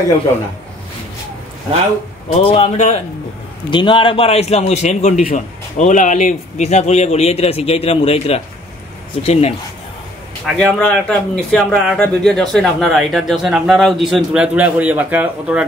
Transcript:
উঠাও না। ও আমরা দিনও আরেকবার আইছলাম, ওই সেম কন্ডিশন। ওলা খালি বিছনাত পড়িয়া গড়িয়াইতরা, শিখাইতরা, মুড়াইতরা, বুঝছইন না? আগে আমরা একটা, নিশ্চয় আমরা আরেকটা ভিডিও দেখছইন আপনারা, এটা দেখছইন, আপনারাও দিছইন তুড়া তুড়া করিয়া, বাক্কা অতটা।